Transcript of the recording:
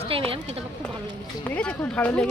Time এলাম, কিন্তু আমার খুব ভালো লেগেছে। লেগেছে, খুব ভালো লেগেছে।